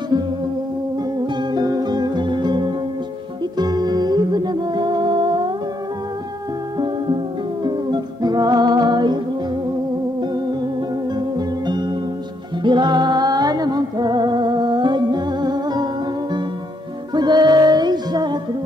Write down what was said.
E tive na mão um raio de luz, e lá na montanha fui beijar a cruz.